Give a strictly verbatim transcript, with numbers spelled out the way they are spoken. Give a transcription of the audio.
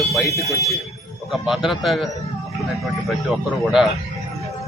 బయటకు వచ్చి ఒక భద్రత ఉన్నటువంటి ప్రతి ఒక్కరూ కూడా.